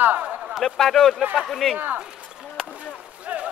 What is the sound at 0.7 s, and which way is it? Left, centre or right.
Speech, centre.